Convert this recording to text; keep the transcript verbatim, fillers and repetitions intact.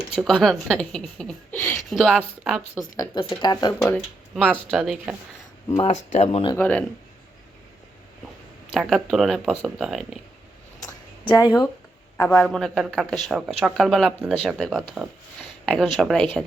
কিছু করার নাই। কিন্তু আফসোস লাগতেছে কাটার পরে মাছটা দেখা, মাছটা মনে করেন টাকার তুলনায় পছন্দ হয়নি। যাই হোক, আবার মনে করেন কালকে সকালবেলা আপনাদের সাথে কথা হবে। এখন সব রাইখা।